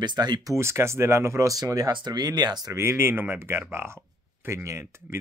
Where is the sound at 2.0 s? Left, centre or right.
Right.